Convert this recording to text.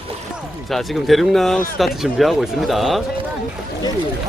자, 지금 대륙남 스타트 준비하고 있습니다.